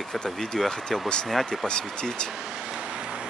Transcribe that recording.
Это видео я хотел бы снять и посвятить.